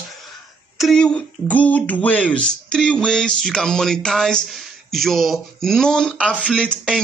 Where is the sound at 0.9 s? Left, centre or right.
Left.